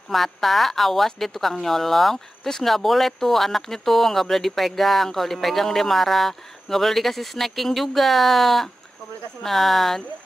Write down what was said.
Mata, awas dia tukang nyolong. Terus nggak boleh tuh anaknya tuh nggak boleh dipegang. Kalau dipegang dia marah. Nggak boleh dikasih snacking juga. Nah.